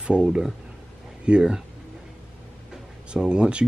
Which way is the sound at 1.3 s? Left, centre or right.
Right.